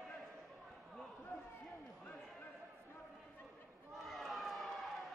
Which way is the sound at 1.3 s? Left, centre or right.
Centre.